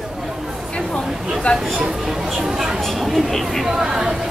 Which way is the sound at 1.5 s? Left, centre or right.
Left.